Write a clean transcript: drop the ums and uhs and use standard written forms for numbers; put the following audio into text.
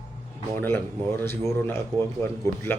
Mao na lang, mao ra siguro na ako ang kuan. Good luck.